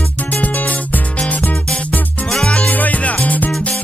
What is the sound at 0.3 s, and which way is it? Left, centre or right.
Music, left.